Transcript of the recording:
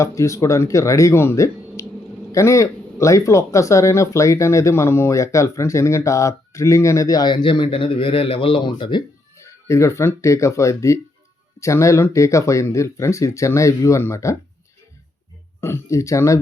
Of తీసుకోవడానికి రెడీగా ఉంది. కానీ లైఫ్లో ఒక్కసారైనా ఫ్లైట్ అనేది మనము ఎక్కాలి ఫ్రెండ్స్. ఎందుకంటే ఆ థ్రిల్లింగ్ అనేది, ఆ ఎంజాయ్మెంట్ అనేది వేరే లెవెల్లో ఉంటుంది. ఇది కూడా friends take off అయింది, చెన్నైలో టేక్ ఆఫ్ అయింది ఫ్రెండ్స్. ఇది చెన్నై వ్యూ అనమాట. ఈ చెన్నై.